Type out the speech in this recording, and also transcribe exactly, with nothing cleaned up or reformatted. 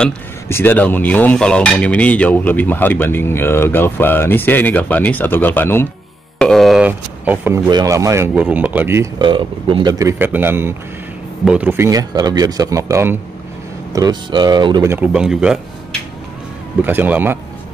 Di sini ada aluminium. Kalau aluminium ini jauh lebih mahal dibanding uh, galvanis ya. Ini galvanis atau galvanum. Uh, oven gue yang lama yang gue rumbak lagi, uh, gue mengganti rivet dengan baut roofing ya, karena biar bisa knockdown. Terus uh, udah banyak lubang juga bekas yang lama.